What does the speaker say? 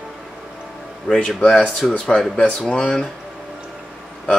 Rager Blast 2 is probably the best one.